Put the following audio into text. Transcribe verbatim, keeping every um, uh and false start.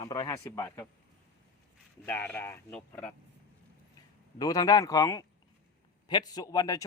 ร้อยห้าสิบ บาทครับ ดารานพรัตน์ ดูทางด้านของ เพชรสุวรรณโช